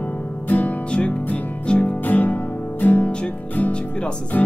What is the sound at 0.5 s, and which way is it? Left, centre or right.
Music, left.